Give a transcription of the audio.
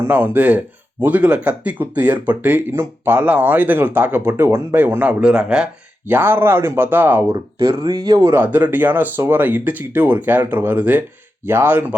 ஒன்றா வந்து முதுகில் கத்தி குத்து ஏற்பட்டு இன்னும் பல ஆயுதங்கள் தாக்கப்பட்டு ஒன் பை ஒன்னாக விழுறாங்க. யாரா அப்படின்னு பார்த்தா ஒரு பெரிய ஒரு அதிரடியான சுவரை இடிச்சுக்கிட்டு ஒரு கேரக்டர் வருது. யாருன்னு.